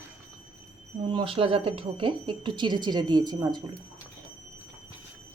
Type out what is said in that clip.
নুন মশলা যাতে ঢোকে একটু চিড়ে চিড়ে দিয়েছি মাছগুলো।